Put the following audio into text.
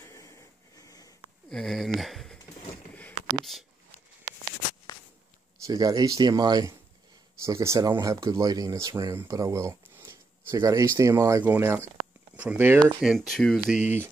And, oops. So you got HDMI. So like I said, I don't have good lighting in this room, but I will. So you got HDMI going out from there into the